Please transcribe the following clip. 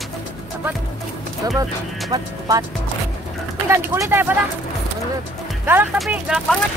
Dapat. Dapat. Dapat 4. Ini ganti kulit ya, Pak. Galak tapi galak banget.